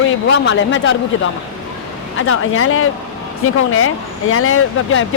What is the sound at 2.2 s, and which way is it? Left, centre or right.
Speech, left.